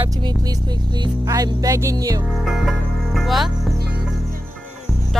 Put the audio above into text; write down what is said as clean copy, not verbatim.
To me, please, please, please. I'm begging you. What?